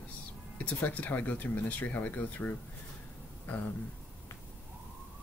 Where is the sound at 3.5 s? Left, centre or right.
Left.